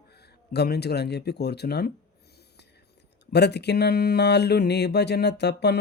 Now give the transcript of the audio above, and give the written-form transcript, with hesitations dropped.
గమనించగలని చెప్పి కోరుతున్నాను. బ్రతికినన్నాళ్ళు నీ భజన తప్పను.